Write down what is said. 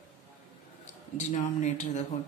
Denominator the whole.